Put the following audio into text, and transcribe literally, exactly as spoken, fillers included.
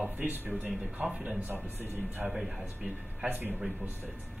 Of this building, the confidence of the city in Taipei has been has been reboosted.